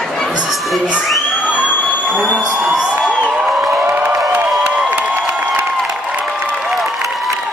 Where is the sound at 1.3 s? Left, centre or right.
Left.